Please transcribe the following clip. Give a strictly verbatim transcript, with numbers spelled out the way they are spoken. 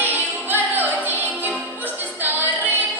И у воротики, уж ты старый.